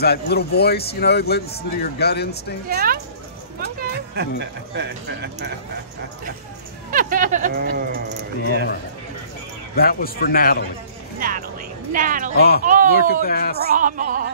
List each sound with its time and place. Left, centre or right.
0.0 s speech: left
2.7 s speech: right
3.5 s a sound: right
4.4 s speech: right
6.9 s speech: right
9.8 s speech: left
11.1 s music: right
11.9 s speech: right
12.4 s speech: left
12.6 s speech: right
13.2 s speech: left
13.6 s speech: right